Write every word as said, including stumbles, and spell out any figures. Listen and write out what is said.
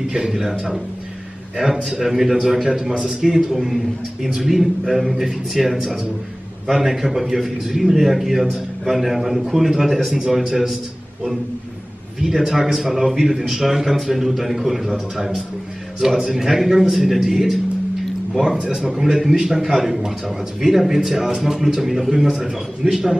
Kennengelernt habe. Er hat äh, mir dann so erklärt, um was es geht, um Insulineffizienz, also wann dein Körper wie auf Insulin reagiert, wann, der, wann du Kohlenhydrate essen solltest und wie der Tagesverlauf, wie du den steuern kannst, wenn du deine Kohlenhydrate timest. So, also sind wir hergegangen, dass wir in der Diät morgens erstmal komplett nüchtern Cardio gemacht haben. Also weder B C A As noch Glutamin noch irgendwas, einfach nüchtern.